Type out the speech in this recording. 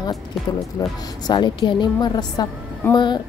gitu loh, dulur. Soalnya dia ini meresap.